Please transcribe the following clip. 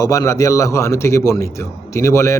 সাওবান রাদিয়াল্লাহু আনহু থেকে বর্ণিত, তিনি বলেন।